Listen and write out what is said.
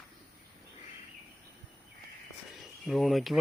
റോണോയ്ക്ക്.